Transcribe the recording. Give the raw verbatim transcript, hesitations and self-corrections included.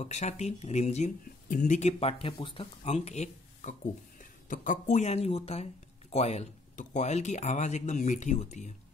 कक्षा तीन रिमझिम हिंदी की पाठ्य पुस्तक अंक एक कक्कू। तो कक्कू यानी होता है कोयल। तो कोयल की आवाज़ एकदम मीठी होती है।